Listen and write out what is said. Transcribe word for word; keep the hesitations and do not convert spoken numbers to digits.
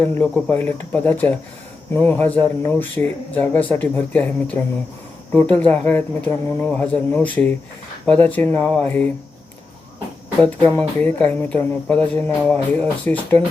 Loco pilot पदाच्या नऊ हजार नऊशे जागासाठी भरती आहे मित्रांनो. टोटल जागा आहेत मित्रांनो नऊ हजार नऊशे. पदाचे नाव आहे, पद क्रमांक एक आहे मित्रांनो. पदाचे नाव आहे असिस्टंट.